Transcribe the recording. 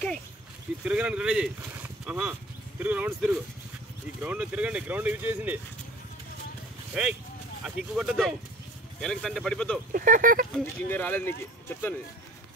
ఈ తిరగడానికి రెడీ చేయి. ఆహా, తిరుగు, రౌండ్స్ తిరుగు. ఈ గ్రౌండ్లో తిరగండి, గ్రౌండ్ యూజ్ చేసింది. ఏయ్, ఆ కిక్కు కొట్టద్దు, వెనక్కి తంటే పడిపోతావు. ఆ కిక్ ఇంకా రాలేదు నీకు, చెప్తాను.